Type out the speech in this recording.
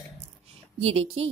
ये देखिए।